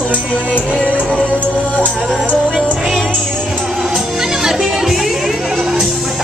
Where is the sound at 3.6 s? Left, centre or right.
Centre.